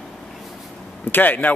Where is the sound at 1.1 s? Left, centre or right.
Left.